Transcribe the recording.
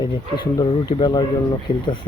এই যে কি সুন্দর রুটি বেলার জন্য খেলতেছে।